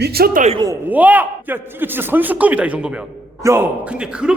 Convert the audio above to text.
미쳤다 이거. 와! 야, 이거 진짜 선수급이다 이 정도면. 야, 근데 그렇게.